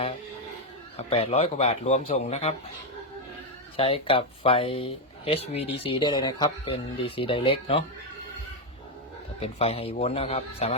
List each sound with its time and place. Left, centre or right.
0.9 s a man's voice: centre
3.8 s speech: centre
9.4 s a man's voice: centre